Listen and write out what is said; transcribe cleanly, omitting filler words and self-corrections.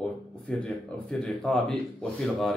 وفي الرقاب وفي.